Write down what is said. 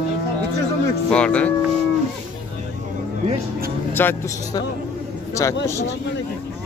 Borda. Necha aytib tursiz? Necha aytib tursiz?